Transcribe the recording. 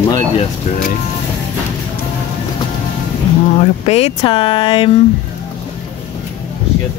Mud yesterday. Oh, pay time. Get